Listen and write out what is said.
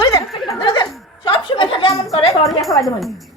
সব সময় খালি এমন করে। তোর ইয়া ফেলাই দেবো।